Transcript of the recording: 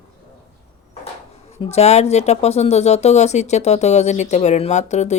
যার যেটা পছন্দ, যত গাছ ইচ্ছে তত গাছে নিতে পারেন, মাত্র।